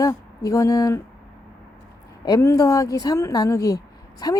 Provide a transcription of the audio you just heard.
이거는 m 더하기 3 나누기 3이.